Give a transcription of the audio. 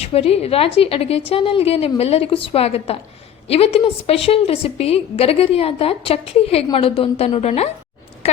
ಈಶ್ವರಿ ರಾಜಿ ಅಡುಗೆ ಚಾನೆಲ್ಗೆ ನಿಮ್ಮೆಲ್ಲರಿಗೂ ಸ್ವಾಗತ. ಇವತ್ತಿನ ಸ್ಪೆಷಲ್ ರೆಸಿಪಿ ಗರಗರಿಯಾದ ಚಕ್ಲಿ ಹೇಗೆ ಮಾಡೋದು ಅಂತ ನೋಡೋಣ.